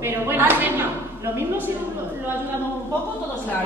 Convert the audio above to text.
Pero bueno, señor, lo mismo si lo ayudamos un poco, todo sale.